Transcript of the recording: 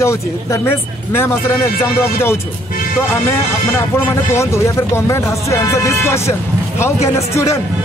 ଯାଉଛି, that means May ମାସରେ ଆମେ ଏକ୍ଜାମ ଦେବାକୁ ଯାଉଛୁ। ତ ଆମେ ମାନେ ଆପଣମାନେ କୁହନ୍ତୁ, ୟା ଫିର government has to answer this question, how can a student